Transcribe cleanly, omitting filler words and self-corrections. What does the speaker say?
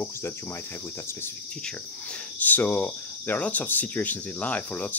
That you might have with that specific teacher. So there are lots of situations in life or lots